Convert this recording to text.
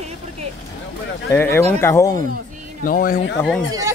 Es un cajón. No, es un cajón.